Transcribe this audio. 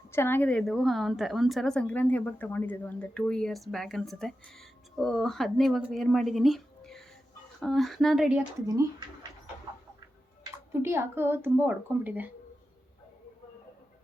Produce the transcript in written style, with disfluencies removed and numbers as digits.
ಚೆನ್ನಾಗಿದೆ ಇದು ಅಂತ. ಒಂದು ಸಲ ಸಂಕ್ರಾಂತಿ ಹಬ್ಬಕ್ಕೆ ತೊಗೊಂಡಿದ್ದು, ಒಂದು 2 ಇಯರ್ಸ್ ಬ್ಯಾಕ್ ಅನಿಸುತ್ತೆ. ಸೊ ಅದನ್ನೇ ಇವಾಗ ವೇರ್ ಮಾಡಿದ್ದೀನಿ. ನಾನು ರೆಡಿ ಆಗ್ತಿದ್ದೀನಿ. ತುಟಿ ಯಾಕೋ ತುಂಬ ಒಡ್ಕೊಂಬಿಟ್ಟಿದೆ.